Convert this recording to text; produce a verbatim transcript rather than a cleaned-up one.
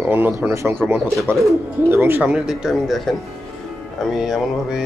অন্য ধরনের সংক্রমণ হতে পারে। এবং সামনের দিকটা আমি দেখেন, আমি এমনভাবে।